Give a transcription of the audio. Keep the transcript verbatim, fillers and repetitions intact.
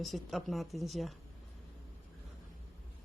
Set up natin siya.